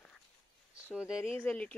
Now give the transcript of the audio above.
So there is a little